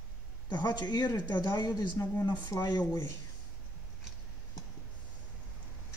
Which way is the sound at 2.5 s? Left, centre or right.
Left.